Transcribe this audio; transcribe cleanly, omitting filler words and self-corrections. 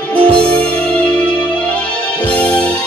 (no speech)